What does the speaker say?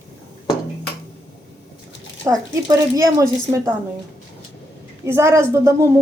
Так, і переб'ємо зі сметаною. І зараз додамо.